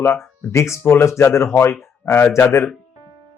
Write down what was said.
disk prolapse যাদের হয়, যাদের